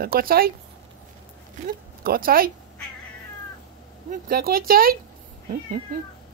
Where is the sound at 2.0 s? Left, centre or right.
Right.